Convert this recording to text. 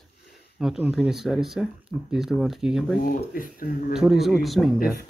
Note 10 Pluslar esa 256 gigabayt 430 ming deyapti.